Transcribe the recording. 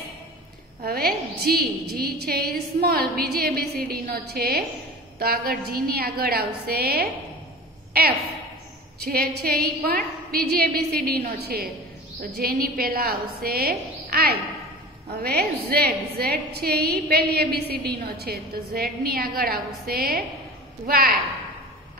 હવે જી, જી છે એ સ્મોલ બીજી એબીસીડી નો છે, તો આગળ જીની આગળ આવશે એફ. જે છે એ પણ બીજી એબીસીડી નો છે, તો જેની પહેલા આવશે આઈ. હવે ઝેડ, ઝેડ છે એ પહેલી એબીસીડી નો છે, તો ઝેડની આગળ આવશે વાય.